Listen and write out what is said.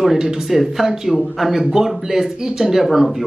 Opportunity to say thank you and may God bless each and every one of you.